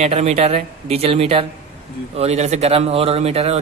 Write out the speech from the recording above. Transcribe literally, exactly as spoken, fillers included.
Metre है, diesel metre, और इधर से गर्म और, और मीटर है। और।